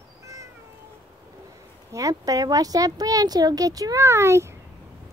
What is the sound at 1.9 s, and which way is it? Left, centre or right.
Speech, right.